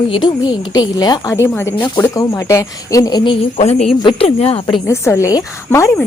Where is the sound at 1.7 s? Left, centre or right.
Left.